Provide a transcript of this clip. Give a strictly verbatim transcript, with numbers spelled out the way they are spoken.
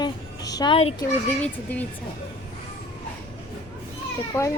Шарики, о, дивіться, дивіться. Прикольно.